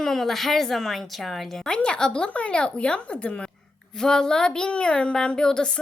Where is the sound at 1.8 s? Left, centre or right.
Centre.